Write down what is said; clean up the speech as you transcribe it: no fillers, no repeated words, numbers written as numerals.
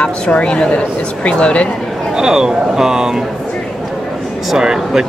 App Store, you know, that is preloaded. Oh, sorry, like.